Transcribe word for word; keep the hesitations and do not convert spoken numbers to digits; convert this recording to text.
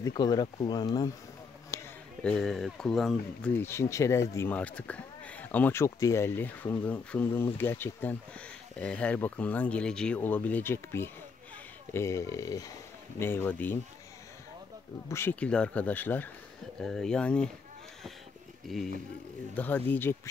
Olarak kullanılan e, kullandığı için çerez diyeyim artık. Ama çok değerli. Fındığı, fındığımız gerçekten e, her bakımdan geleceği olabilecek bir e, meyve diyeyim. Bu şekilde arkadaşlar. E, yani e, daha diyecek bir